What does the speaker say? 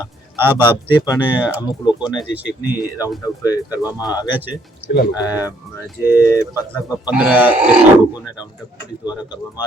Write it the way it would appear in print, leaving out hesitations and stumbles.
આ બાબતે પણ અમુક લોકોને જે છે કે નહીં રાઉન્ડ અપ કરવામાં આવ્યા છે. જે લગભગ 15 જેટલા લોકોને round up police દ્વારા કરવામાં.